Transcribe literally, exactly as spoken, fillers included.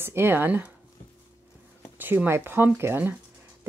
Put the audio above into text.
In to my pumpkin.